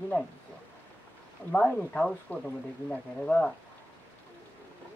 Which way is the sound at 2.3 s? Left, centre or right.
Left.